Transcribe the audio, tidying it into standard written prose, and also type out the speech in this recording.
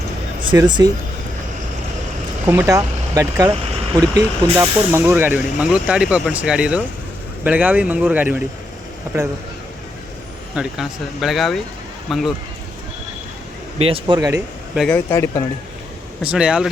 ಶಿರಸಿ, ಕುಮಟಾ, ಭಟ್ಕಳ, ಉಡುಪಿ, ಕುಂದಾಪುರ, ಮಂಗಳೂರು ಗಾಡಿ ನೋಡಿ. ಮಂಗಳೂರು ತಾಡಿಪ ಫ್ರೆಂಡ್ಸ್ ಗಾಡಿ ಇದು. ಬೆಳಗಾವಿ ಮಂಗಳೂರು ಗಾಡಿ ನೋಡಿ. ಅದು ನೋಡಿ ಕಾಣಿಸ್ತದೆ, ಬೆಳಗಾವಿ ಮಂಗಳೂರು BS4 ಗಾಡಿ, ಬೆಳಗಾವಿ ತಾಡಿಪ ನೋಡಿ ಫ್ರೆಂಡ್ಸ್. ನೋಡಿ ಆಲ್ರೆಡಿ.